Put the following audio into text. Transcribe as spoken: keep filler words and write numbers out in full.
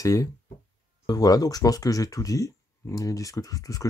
Voilà, donc je pense que j'ai tout dit. J'ai dit ce que, tout, tout ce que